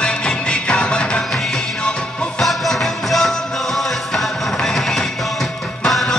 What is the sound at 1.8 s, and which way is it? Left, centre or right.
Music, centre.